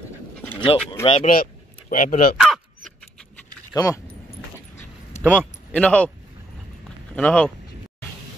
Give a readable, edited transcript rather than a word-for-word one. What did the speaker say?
No, wrap it up. Wrap it up. Come on. Come on. In the hole. In the hole.